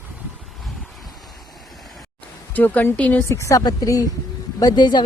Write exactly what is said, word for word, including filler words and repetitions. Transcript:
જો કન્ટિન્યુ શિક્ષાપત્રી બધે જ.